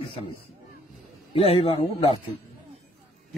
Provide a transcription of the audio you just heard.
Samaysay. Ilaahay baan ugu dhaartay.